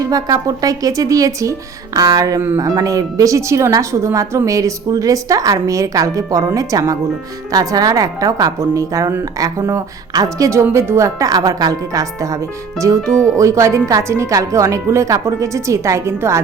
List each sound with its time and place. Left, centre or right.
0.0 s a woman's voice: right
10.6 s a woman's voice: right
13.0 s speech: centre
13.3 s speech: right